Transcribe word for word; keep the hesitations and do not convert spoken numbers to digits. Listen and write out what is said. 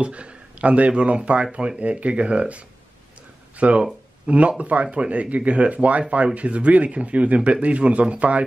And they run on five point eight gigahertz. So not the five point eight gigahertz Wi-Fi, which is a really confusing bit. These runs on five.